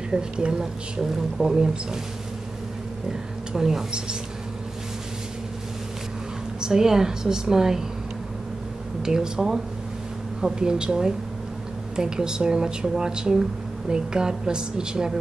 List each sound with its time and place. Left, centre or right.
0.1 s speech: right
3.1 s speech: centre
6.6 s speech: centre
9.0 s speech: centre